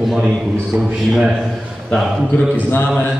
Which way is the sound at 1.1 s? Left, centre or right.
Centre.